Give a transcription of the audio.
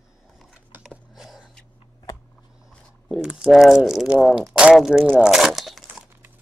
We decided we're going all green autos.